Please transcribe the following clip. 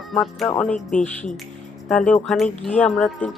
তাপমাত্রা অনেক বেশি, তাহলে ওখানে গিয়ে আমরা।